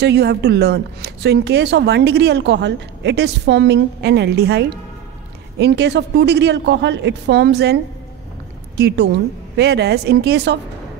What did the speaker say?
You have to learn. So in case of 1 degree alcohol, it is forming an aldehyde. In case of 2 degree alcohol, it forms an ketone, whereas in case of